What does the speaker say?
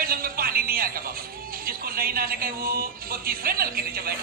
नल में पानी नहीं आता बाबा, जिसको नहीं नहाने का है वो तीसरे नल के नीचे बैठ।